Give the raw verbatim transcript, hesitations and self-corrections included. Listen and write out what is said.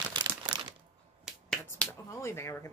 That's the only thing I recommend.